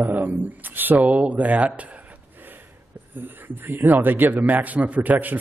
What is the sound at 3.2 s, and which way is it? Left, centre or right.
Speech, right.